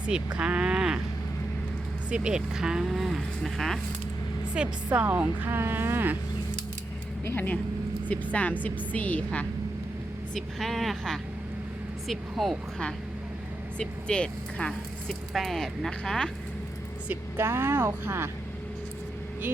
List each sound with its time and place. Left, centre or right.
0.0 s speech: centre
2.0 s speech: centre
4.5 s speech: centre
7.3 s a woman's voice: left
10.6 s speech: centre
13.7 s a woman's voice: centre
15.3 s speech: centre
17.3 s speech: right